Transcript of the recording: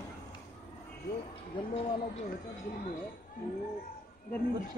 जो येलो वाला जो है सर गुलमोहर, वो। गर्मी।